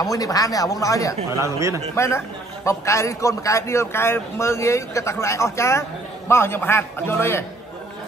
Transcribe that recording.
មួយនេះប្រហាននេះអាវងដល់នេះ ឲ្យឡើងសង្វៀន មែនណាបើបកែរីកូនបកែដៀលបកែមើងងាយគិតតែខ្លួនឯងអស់ចាមកខ្ញុំប្រហាត់អត់យកលុយទេ។